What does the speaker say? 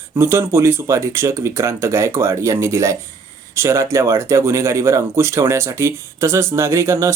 नूतन police उपाधीक्षक विक्रांत गायकवाड यांनी दिलाय. शहरातल्या वाढत्या गुन्हेगारीवर अंकुश ठेवण्यासाठी तसंच नागरिकांना